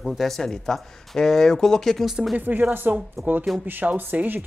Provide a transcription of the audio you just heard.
Acontecem ali, tá? Eu coloquei aqui um sistema de refrigeração. Eu coloquei um Pichau Sage, que